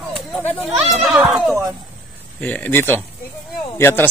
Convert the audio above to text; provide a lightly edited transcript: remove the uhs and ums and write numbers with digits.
Yeah, dito. Iatras.